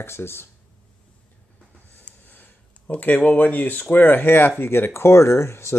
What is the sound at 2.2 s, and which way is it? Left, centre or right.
Speech, left.